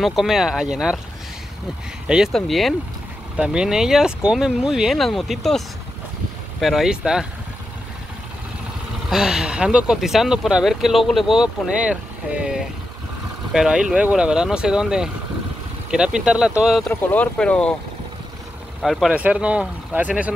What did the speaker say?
Uno come a llenar. Ellas también. También ellas comen muy bien las motitos. Pero ahí está. Ando cotizando para ver qué logo le voy a poner. Pero ahí luego, la verdad no sé dónde. Quería pintarla toda de otro color, pero al parecer no. Hacen eso.